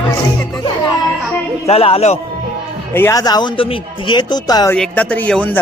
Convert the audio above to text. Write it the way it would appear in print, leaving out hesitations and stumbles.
चला आलो. या जाऊन तुम्ही ये, तू एकदा तरी येऊन जा.